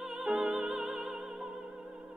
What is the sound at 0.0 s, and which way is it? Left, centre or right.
Music, centre.